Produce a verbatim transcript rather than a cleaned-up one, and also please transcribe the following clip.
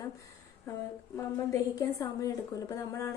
നമ്മൾ ദഹിക്കാൻ സമയം എടുക്കുമല്ലോ. അപ്പോൾ നമ്മളാണെങ്കിൽ.